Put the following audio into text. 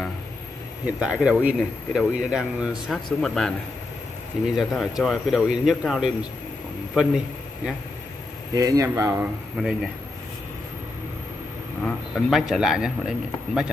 Hiện tại cái đầu in này, cái đầu in nó đang sát xuống mặt bàn này, thì bây giờ ta phải cho cái đầu in nhấc cao lên khoảng phân đi nhé. Thì anh em vào màn hình này. Đó, ấn back trở lại nhé, ở đây ấn back.